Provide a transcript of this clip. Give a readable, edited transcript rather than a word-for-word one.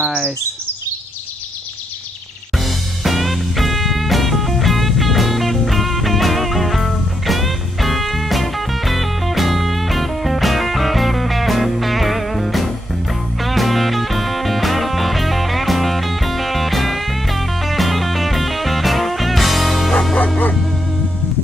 Nice.